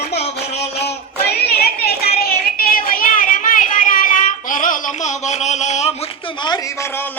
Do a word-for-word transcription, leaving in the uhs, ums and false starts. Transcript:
அம்மா வராளா. கொள்ளிடத்து கரையை விட்டு ஒய்யாரமாய் வராளா. வராளம்மா வராளா, முத்து மாரி வராளா.